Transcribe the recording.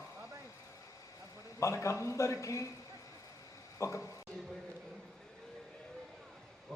మనకందరికీ ఒక.